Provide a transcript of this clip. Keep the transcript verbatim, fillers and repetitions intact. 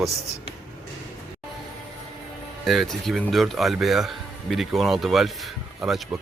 Basit. Evet, iki bin dört Albea bir iki on altı valve araç.